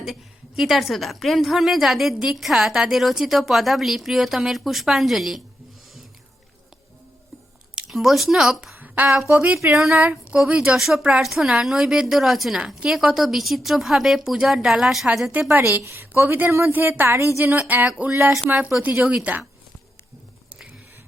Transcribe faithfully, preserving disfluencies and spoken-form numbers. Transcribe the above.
কৃতার্থতা। প্রেম ধর্মে যাদের দীক্ষা, তাদের রচিত পদাবলী প্রিয়তমের পুষ্পাঞ্জলি। বৈষ্ণব কবির প্রেরণার কবি যশ প্রার্থনা, নৈবেদ্য রচনা। কে কত বিচিত্রভাবে পূজার ডালা সাজাতে পারে, কবিদের মধ্যে তারই যেন এক উল্লাসময় প্রতিযোগিতা।